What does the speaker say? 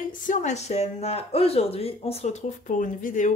Sur ma chaîne. Aujourd'hui, on se retrouve pour une vidéo.